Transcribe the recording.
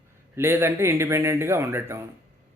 లేదంటే ఇండిపెండెంట్గా ఉండటం.